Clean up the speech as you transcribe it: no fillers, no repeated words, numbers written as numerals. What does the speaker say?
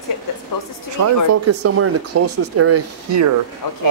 Tip that's closest to me? Try and focus somewhere in the closest area here. Okay.